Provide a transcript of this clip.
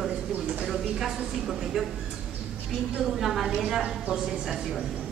Destruye, pero en mi caso sí, porque yo pinto de una manera por sensaciones.